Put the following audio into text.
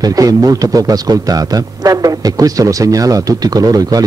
Perché è molto poco ascoltata. Vabbè. E questo lo segnalo a tutti coloro i quali